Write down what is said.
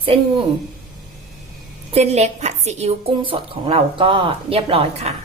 เส้นเล็กผัดซีอิ๊วกุ้งสดของเราก็เรียบร้อยค่ะ